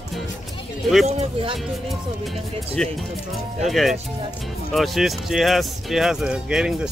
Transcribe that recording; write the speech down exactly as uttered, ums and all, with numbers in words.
We, We told her we have to leave so we can get shade. So probably that's Okay. what she has in mind. Oh, she's she has she has the getting the.